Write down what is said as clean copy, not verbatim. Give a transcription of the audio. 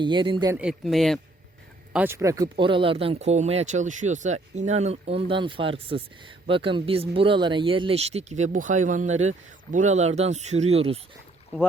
Yerinden etmeye, aç bırakıp oralardan kovmaya çalışıyorsa inanın ondan farksız. Bakın biz buralara yerleştik ve bu hayvanları buralardan sürüyoruz.